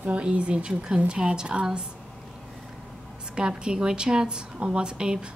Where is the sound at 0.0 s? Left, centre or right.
Right.